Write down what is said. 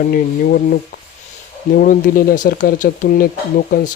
निवडून दिलेल्या सरकारच्या तुलनेत लोकांस.